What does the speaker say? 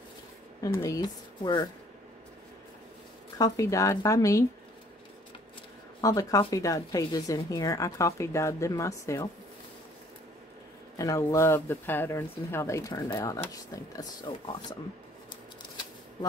And these were coffee dyed by me. All the coffee dyed pages in here, I coffee dyed them myself. And I love the patterns and how they turned out. I just think that's so awesome.